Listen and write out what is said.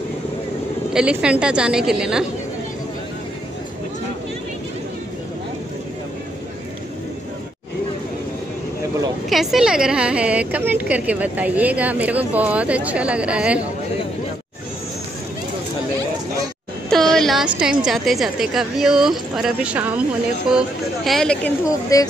एलिफेंटा जाने के लिए ना। कैसे लग रहा है कमेंट करके बताइएगा, मेरे को बहुत अच्छा लग रहा है। तो लास्ट टाइम जाते जाते का व्यू, और अभी शाम होने को है लेकिन धूप देख।